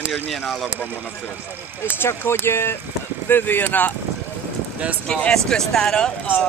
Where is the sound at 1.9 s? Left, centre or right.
Left.